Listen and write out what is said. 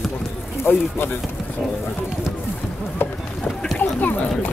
あ、いいです。